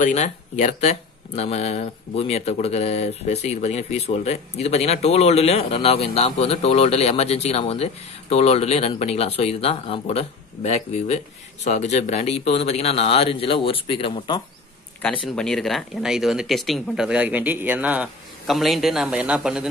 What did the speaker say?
பார்த்தீங்கன்னா எர்த்தை நம்ம பூமி எர்த்தை கொடுக்குற ஸ்பேஸ். இது பார்த்தீங்கன்னா ஃபீஸ் ஹோல்டரு. இது பார்த்தீங்கன்னா டோல் ஹோல்டுலேயும் ரன் ஆகும். இந்த ஆம்ப் வந்து டோல் ஹோல்டுல எமர்ஜென்சிக்கு நம்ம வந்து டோல் ஹோல்டுலேயும் ரன் பண்ணிக்கலாம். ஸோ இதுதான் ஆம்போட back view. So Ahuja brand. இப்போ வந்து பார்த்தீங்கன்னா நான் 6 இன்ச்சில் ஒரு ஸ்பீக்கரை மட்டும் கனெக்ஷன் பண்ணியிருக்கிறேன். ஏன்னா இது வந்து டெஸ்டிங் பண்ணுறதுக்காக வேண்டி. ஏன்னா கம்ப்ளைண்ட்டு நம்ம என்ன பண்ணுதுன்னு.